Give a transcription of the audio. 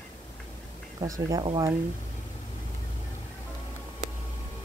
Because we got one.